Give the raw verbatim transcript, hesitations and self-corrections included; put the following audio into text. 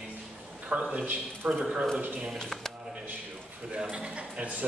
Cartilage, further cartilage damage is not an issue for them. And so.